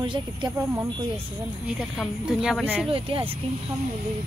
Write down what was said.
মোৰ যে কেতিয়াৰ পৰা মন কৰি আছে জানা? সেই তাত খাম, ধুনীয়া বনাই। ভাবিছিলো এতিয়া আইচক্ৰীম খাম বুলি।